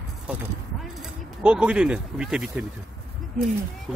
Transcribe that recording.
서서. 거기도 있네. 그 밑에, 밑에, 밑에. 예.